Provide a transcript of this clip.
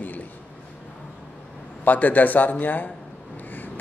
Milih. Pada dasarnya,